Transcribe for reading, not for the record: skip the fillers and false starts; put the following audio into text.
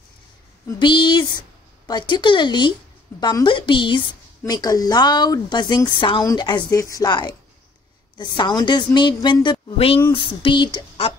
Bees, particularly bumblebees, make a loud buzzing sound as they fly. The sound is made when the wings beat up.